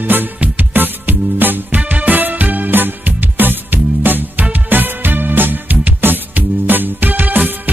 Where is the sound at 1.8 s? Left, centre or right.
Right.